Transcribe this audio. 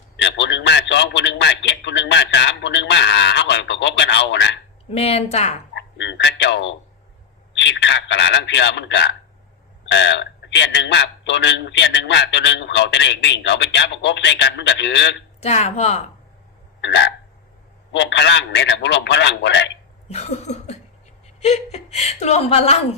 เนี่ย ผู้หนึ่งมาสอง ผู้หนึ่งมาเจ็ด ผู้หนึ่งมาสาม ผู้หนึ่งมาห้า เฮาก็ประกบกันเอานะ แม่นจ้ะ เขาเจ้าคิดคักกะล่ะ ลางเทื่อมันก็เซียนหนึ่งมาตัวหนึ่ง เซียนหนึ่งมาตัวหนึ่ง เขาแต่เลขวิ่ง เขาไปจับประกบใส่กันมันก็ถืก จ้าพ่อ นั่นล่ะ รวมพลังเนี่ย ถ้าบ่รวมพลังบ่ได้ รวมพลัง